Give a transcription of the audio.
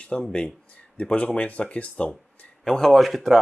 Também. Depois eu comento essa questão. É um relógio que